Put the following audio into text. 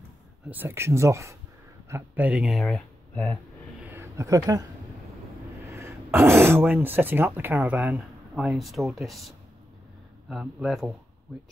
that sections off that bedding area there. The Quooker. When setting up the caravan, I installed this level, which